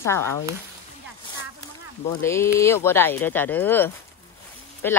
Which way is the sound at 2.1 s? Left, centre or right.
Centre.